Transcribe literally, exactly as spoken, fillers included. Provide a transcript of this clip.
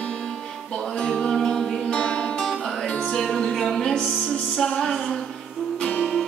Bajban a világ, ha egyszer újra messze száll.